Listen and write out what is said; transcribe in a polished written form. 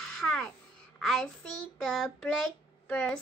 Hi, I see the blackbird.